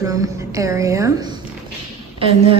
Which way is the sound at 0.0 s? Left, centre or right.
Centre.